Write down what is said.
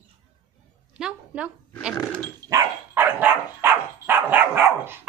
No, no. And.